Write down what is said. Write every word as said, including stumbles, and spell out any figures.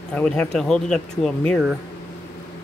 I would have to hold it up to a mirror.